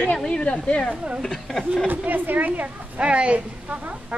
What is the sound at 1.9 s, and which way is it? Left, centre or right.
A woman's voice, right.